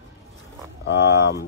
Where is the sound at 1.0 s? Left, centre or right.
Centre.